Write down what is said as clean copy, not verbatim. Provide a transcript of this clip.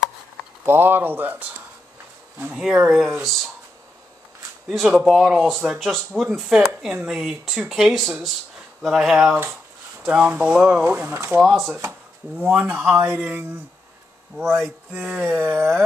Bottled it. And here is, these are the bottles that just wouldn't fit in the two cases that I have down below in the closet. One hiding right there.